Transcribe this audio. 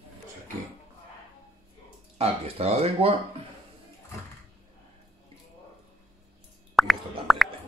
Pues aquí está la lengua. Y esto también la lengua.